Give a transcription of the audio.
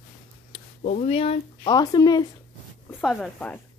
What were we on? Awesomeness, 5 out of 5.